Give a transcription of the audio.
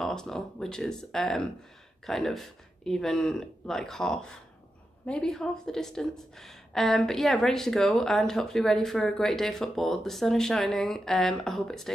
Arsenal, which is kind of even like half, maybe half the distance. But yeah, ready to go and hopefully ready for a great day of football. The sun is shining. I hope it stays.